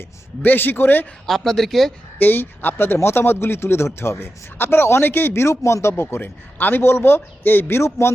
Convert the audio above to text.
বেশি করে আপনাদেরকে এই আপনাদের মতামতগুলি তুলে ধরতে হবে। আপনারা অনেকেই বিরূপ মন্তব্য করেন, আমি বলবো এই বিরূপ।